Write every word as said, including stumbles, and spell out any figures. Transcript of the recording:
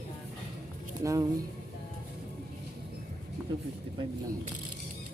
Ng Ito fifty-five lang.